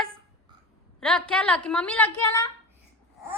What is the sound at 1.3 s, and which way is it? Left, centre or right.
A woman's voice, centre.